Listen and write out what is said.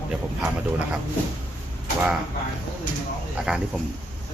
เดี๋ยวผมพามาดูนะครับ ว่า อาการที่ผม